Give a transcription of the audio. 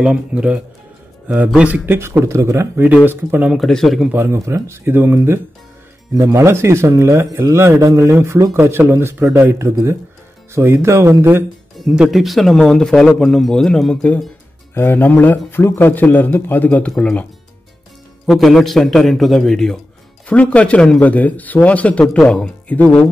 கொள்ளலாம்ங்கிற பேசிக் tips கொடுத்துருக்குறேன். Video skip பண்ணாமல் கடைசி வரைக்கும் பாருங்கள் ஃப்ரெண்ட்ஸ். இது வந்து இந்த மழை சீசனில் எல்லா இடங்கள்லையும் ஃப்ளூ காய்ச்சல் வந்து ஸ்ப்ரெட் ஆகிட்டு இருக்குது. ஸோ இதை வந்து இந்த டிப்ஸை நம்ம வந்து ஃபாலோ பண்ணும்போது நமக்கு நம்மளை ஃப்ளூ காய்ச்சல்லேருந்து பாதுகாத்து கொள்ளலாம். Okay, let's enter into the video. Flu காய்ச்சல் என்பது சுவாச தொற்று ஆகும். இது